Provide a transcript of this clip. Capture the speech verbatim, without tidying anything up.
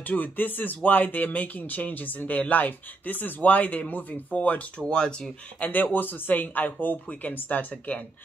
Do. This is why they're making changes in their life. This is why they're moving forward towards you. And they're also saying, I hope we can start again.